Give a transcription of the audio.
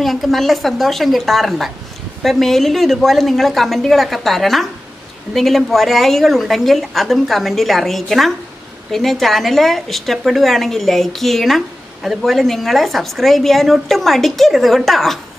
ഞങ്ങൾക്ക് നല്ല സന്തോഷം കിട്ടാറുണ്ട്. ഇപ്പം മേലിലും ഇതുപോലെ നിങ്ങൾ കമൻറ്റുകളൊക്കെ തരണം. എന്തെങ്കിലും പോരായികളുണ്ടെങ്കിൽ അതും കമൻറ്റിൽ അറിയിക്കണം. പിന്നെ ചാനൽ ഇഷ്ടപ്പെടുകയാണെങ്കിൽ ലൈക്ക് ചെയ്യണം. അതുപോലെ നിങ്ങൾ സബ്സ്ക്രൈബ് ചെയ്യാനൊട്ടും മടിക്കരുത് കേട്ടോ.